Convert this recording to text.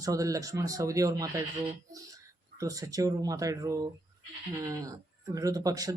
ಲಕ್ಷ್ಮಣ್ ಸವದಿ ಅವ್ರು ಮಾತಾಡಿದರು ಮತ್ತು ಸಚಿವರು ಮಾತಾಡಿದರು, ವಿರೋಧ ಪಕ್ಷದ.